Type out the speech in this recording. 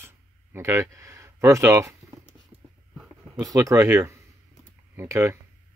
Okay, first off, let's look right here. Okay.